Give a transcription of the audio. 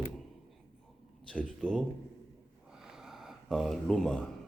제주도, 로마.